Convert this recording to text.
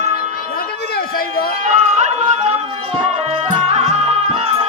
ఎటమిదే సైగో.